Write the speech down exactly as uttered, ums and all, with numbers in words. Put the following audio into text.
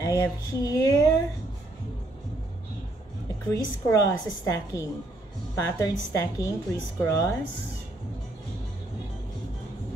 I have here a crisscross stocking, pattern stocking, crisscross.